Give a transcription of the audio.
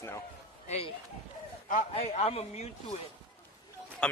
Now. Hey, I'm immune to it.